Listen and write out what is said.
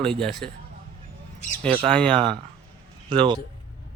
લઈ જશે. એક અહીંયા જુઓ.